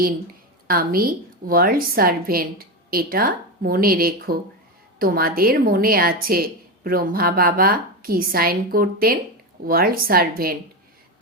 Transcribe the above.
আমি world servant, এটা মনে রেখো। তোমাদের মনে আছে ব্রহ্মা বাবা কি সাইন করতেন? World servant.